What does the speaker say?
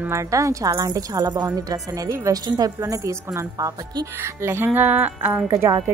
అనమాట. చాలా అంటే చాలా బాగుంది డ్రెస్ అనేది. వెస్ట్రన్ టైప్లోనే తీసుకున్నాను పాపకి. లెహంగా ఇంకా జాకెట్.